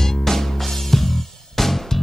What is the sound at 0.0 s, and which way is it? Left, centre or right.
Music, centre.